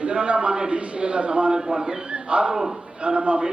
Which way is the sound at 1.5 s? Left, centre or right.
Right.